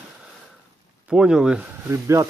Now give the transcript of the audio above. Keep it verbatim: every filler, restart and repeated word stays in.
Поняли, ребята?